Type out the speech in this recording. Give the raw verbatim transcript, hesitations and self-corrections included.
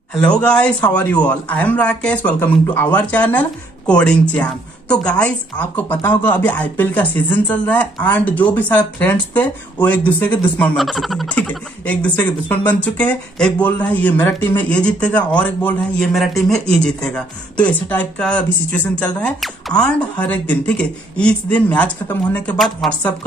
Hello guys, how are you all? I am Rakesh, welcome to our channel Coding Champ. तो guys आपको पता होगा अभी I P L का season चल रहा है एंड जो भी सारे फ्रेंड्स थे वो एक दूसरे के दुश्मन बन चुके हैं, ठीक है, एक दूसरे के दुश्मन बन चुके हैं। एक बोल रहा है ये मेरा टीम है ये जीतेगा, और एक बोल रहा है ये मेरा टीम है ये जीतेगा। तो ऐसे टाइप का अभी सिचुएशन चल रहा है। एंड हर एक दिन, ठीक है, इस दिन मैच खत्म होने के बाद व्हाट्सएप।